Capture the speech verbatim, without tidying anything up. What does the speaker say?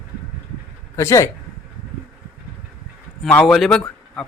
कशी आहे माववाले बघ.